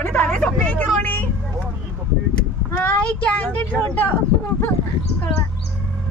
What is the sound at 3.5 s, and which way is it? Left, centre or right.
Speech, left.